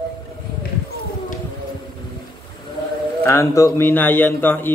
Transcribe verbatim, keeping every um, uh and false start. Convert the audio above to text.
Antuk minayen toh.